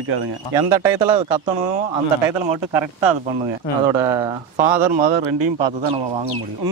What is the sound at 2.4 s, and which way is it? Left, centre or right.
Speech, right.